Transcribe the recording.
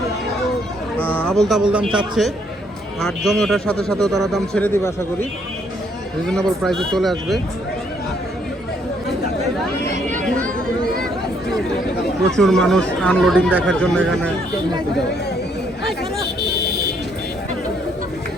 আবল তাবল দাম চাচ্ছে। হাট জমে ওঠার সাথে সাথেও তারা দাম ছেড়ে দিবে আশা করি, রিজনেবল প্রাইসে চলে আসবে। প্রচুর মানুষ আনলোডিং দেখার জন্য এখানে।